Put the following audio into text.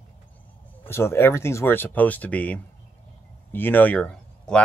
So if everything's where it's supposed to be, you know your glass.